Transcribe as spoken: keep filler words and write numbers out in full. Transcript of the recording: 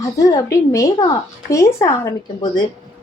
அது அப்படின்னு மேகா பேச ஆரம்பிக்கும் போது.